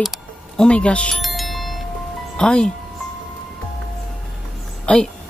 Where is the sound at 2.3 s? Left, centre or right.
Left.